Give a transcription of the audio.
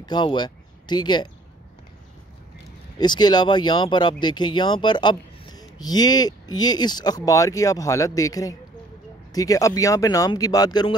लिखा हुआ है, ठीक है। इसके अलावा यहाँ पर आप देखें, यहाँ पर अब ये इस अखबार की आप हालत देख रहे हैं, ठीक है। अब यहाँ पे नाम की बात करूँगा।